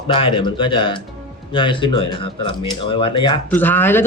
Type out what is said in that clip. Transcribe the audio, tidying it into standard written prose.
ได้เนี่ยมันก็จะ ง่ายขึ้นหน่อยนะครับตลับเมตรเอาไว้วัดระยะ สุดท้ายก็จะ